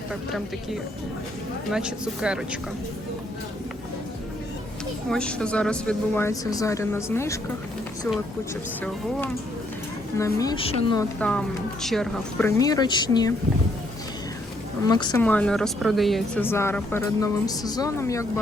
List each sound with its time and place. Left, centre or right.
0.1 s speech: centre
5.0 s speech: centre
10.2 s speech: centre
11.2 s speech: centre
14.8 s speech: centre